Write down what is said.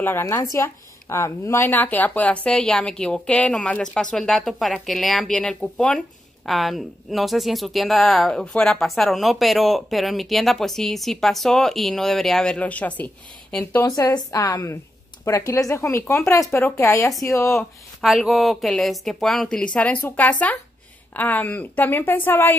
La ganancia. No hay nada que ya pueda hacer, ya me equivoqué, nomás les paso el dato para que lean bien el cupón. No sé si en su tienda fuera a pasar o no, pero en mi tienda pues sí, sí pasó y no debería haberlo hecho así. Entonces, por aquí les dejo mi compra. Espero que haya sido algo que puedan utilizar en su casa. También pensaba ir